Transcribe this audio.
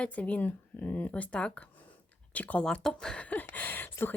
Він ось так. Чоколато. Слухай.